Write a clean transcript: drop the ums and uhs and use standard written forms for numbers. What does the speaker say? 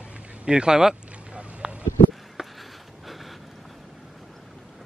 You gonna climb up?